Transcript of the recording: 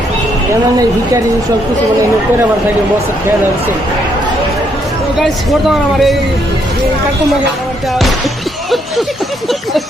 এমন এই ভিখারি সব কিছু মানে করে আবার থাকে বছর খেয়ে যাচ্ছে। তো গাইস, বর্তমান আমার এই কাকুমাকে খাবার দেওয়া।